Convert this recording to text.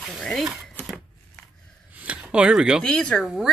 Ready? Oh, here we go. These are